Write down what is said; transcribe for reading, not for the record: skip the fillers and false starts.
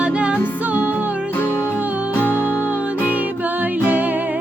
Annem sordu, niye böyle?